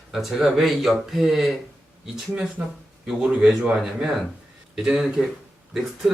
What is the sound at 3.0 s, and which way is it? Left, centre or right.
Speech, centre.